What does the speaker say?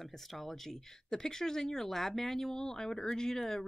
Histology. The pictures in your lab manual, I would urge you to